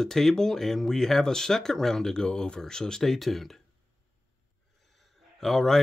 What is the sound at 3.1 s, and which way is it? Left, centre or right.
Speech, centre.